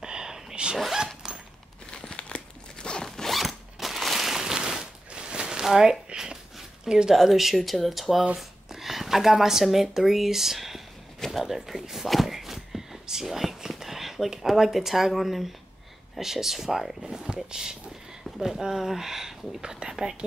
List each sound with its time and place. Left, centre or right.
0.0 s a sound: centre
0.9 s zipper: centre
1.9 s crumpling: centre
3.1 s zipper: centre
5.7 s a sound: centre
6.8 s speech: centre
12.1 s whispering: centre
14.4 s speech: centre